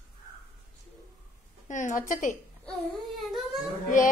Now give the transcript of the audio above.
ഒച്ചത്തി.